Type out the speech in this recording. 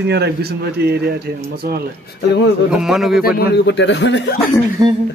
बिसुनपट्टि area थें मच्वं ला? अले मनूपट्टि। मनूपट्टि।